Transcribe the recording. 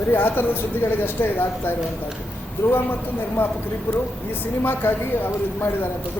ಬರೀ ಆ ಥರದ ಸುದ್ದಿಗಳಿಗೆ ಅಷ್ಟೇ ಇದಾಗ್ತಾ ಇರುವಂಥದ್ದು. ಧ್ರುವ ಮತ್ತು ನಿರ್ಮಾಪಕರಿಬ್ಬರು ಈ ಸಿನಿಮಾಕ್ಕಾಗಿ ಅವರು ಇದು ಮಾಡಿದ್ದಾರೆ ಅಂತ.